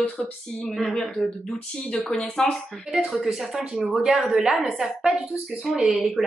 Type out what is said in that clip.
D'autres psys, me nourrir d'outils, de connaissances. Peut-être que certains qui nous regardent là ne savent pas du tout ce que sont les